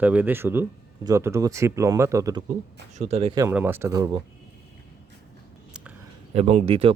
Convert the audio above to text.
বেঁধে শুধু যতটুকু ছিপ লম্বা ততটুকু সুতা রেখে আমরা মাছটা ধরবো। এবং দ্বিতীয়।